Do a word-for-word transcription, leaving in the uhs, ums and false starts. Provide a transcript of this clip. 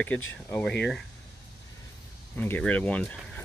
Breakage over here. I'm gonna get rid of one.